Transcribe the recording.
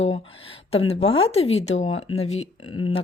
Там небагато відео на.